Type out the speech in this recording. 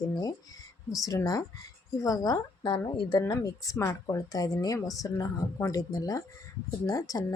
ಮೊಸರನ್ನ. ಇವಾಗ ನಾನು ಇದನ್ನು ಮಿಕ್ಸ್ ಮಾಡ್ಕೊಳ್ತಾ ಇದ್ದೀನಿ. ಮೊಸರನ್ನ ಹಾಕ್ಕೊಂಡಿದ್ನಲ್ಲ, ಅದನ್ನ ಚೆನ್ನಾಗಿ.